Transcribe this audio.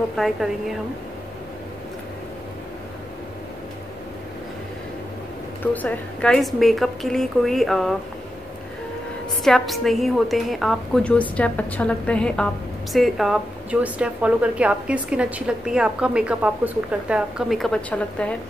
Apply करेंगे हम। तो sir guys, makeup के लिए कोई स्टेप्स नहीं होते हैं। आपको जो स्टेप अच्छा लगता है, आप जो स्टेप फॉलो करके आपकी स्किन अच्छी लगती है, आपका मेकअप आपको सूट करता है, आपका मेकअप अच्छा लगता है।